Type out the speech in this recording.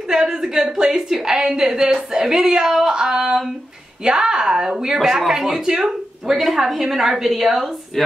That is a good place to end this video. Yeah, we're back on YouTube. We're gonna have him in our videos. Yeah.